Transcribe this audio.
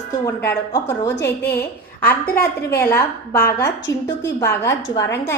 ఉంటాడు. ఒక రోజైతే అర్ధరాత్రి వేళ బాగా చింటూకి బాగా జ్వరంగా.